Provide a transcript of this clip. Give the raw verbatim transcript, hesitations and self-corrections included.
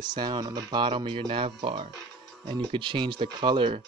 Sound on the bottom of your nav bar, and you could change the color.